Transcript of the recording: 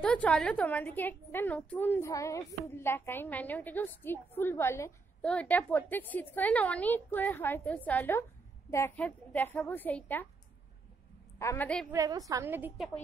তো চলো তোমাদেরকে একটা নতুন ধরনের ফুল দেখাই, মানে ওটাকে স্টিক ফুল বলে। তো এটা প্রত্যেক শীতকালে না অনেক করে হয়। তো চলো দেখাবো সেইটা। আমাদের পুরো একদম সামনের দিকটা।